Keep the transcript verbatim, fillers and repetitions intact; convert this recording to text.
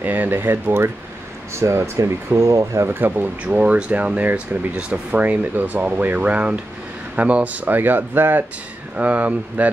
And a headboard. So it's gonna be cool. I'll have a couple of drawers down there. It's gonna be just a frame that goes all the way around. I'm also, I got that, um, that.